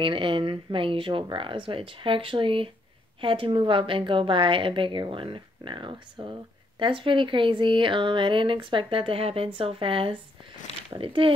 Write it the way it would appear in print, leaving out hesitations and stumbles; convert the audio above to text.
In my usual bras, which I actually had to move up and go buy a bigger one now. So that's pretty crazy. I didn't expect that to happen so fast, but it did.